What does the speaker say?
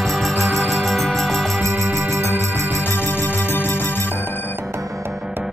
(no speech)